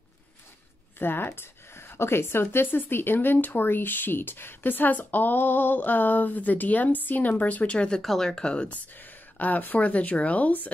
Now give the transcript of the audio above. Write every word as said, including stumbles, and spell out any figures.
That. Okay, so this is the inventory sheet. This has all of the D M C numbers, which are the color codes uh, for the drills.